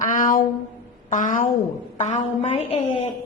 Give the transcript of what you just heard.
เอา เตา เตาไม้เอก